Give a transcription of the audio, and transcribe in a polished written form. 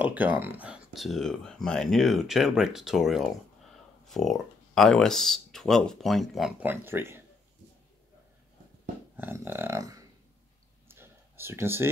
Welcome to my new jailbreak tutorial for iOS 12.1.3. And as you can see,